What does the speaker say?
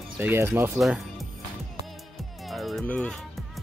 Big ass muffler. I remove.